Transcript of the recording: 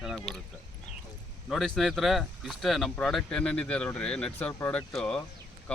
ಚೆನ್ನಾಗಿ ಬರುತ್ತೆ. ನೋಡಿ ಸ್ನೇಹಿತರೆ, ಇಷ್ಟೇ ನಮ್ಮ ಪ್ರಾಡಕ್ಟ್ ಏನೇನಿದೆ ನೋಡ್ರಿ, ನೆಟ್ಸರ್ಫ್ ಪ್ರಾಡಕ್ಟು.